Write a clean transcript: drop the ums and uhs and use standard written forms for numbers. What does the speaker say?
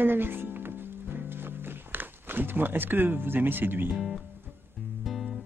Non, merci. Dites-moi, est-ce que vous aimez séduire?